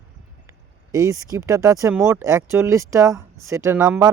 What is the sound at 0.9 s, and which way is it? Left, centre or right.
Speech, centre.